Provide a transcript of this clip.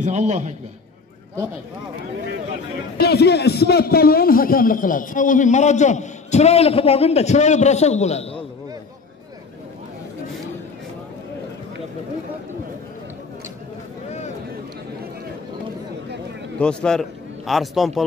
Allohu akbar. Ismat polvon hakamlik qiladi. Sen o'zing Maratjon chiroyli qilib olginda, chiroyli brosok bo'ladi. Do'stlar, Arslon.